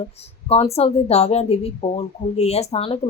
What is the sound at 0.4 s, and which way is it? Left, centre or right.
A woman's voice, left.